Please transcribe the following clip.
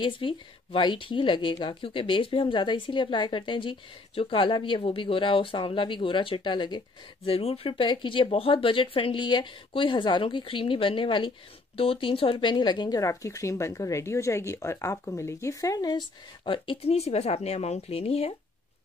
Base भी white ही लगेगा, क्योंकि बेस भी हम ज़्यादा इसीलिए अप्लाई करते हैं जी, जो काला भी है वो भी गोरा और सांवला भी गोरा चिट्टा लगे। ज़रूर प्रिपेयर कीजिए, बहुत बजट फ्रेंडली है, कोई हज़ारों की क्रीम नहीं बनने वाली, 200-300 रुपये नहीं लगेंगे और आपकी क्रीम बनकर रेडी हो जाएगी और आपको मिलेगी फेयरनेस। और इतनी सी बस आपने अमाउंट लेनी है।